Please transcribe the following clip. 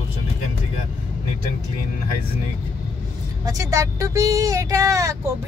କରୁଛନ୍ତି, କେମିତିକା neat and clean, hygienic ଅଛି। That two ବି ଏଇଟା। କୋଭିଡ।